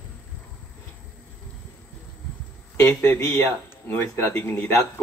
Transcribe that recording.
Ese día nuestra dignidad.